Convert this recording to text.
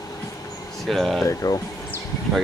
Just gonna Okay, cool. Try.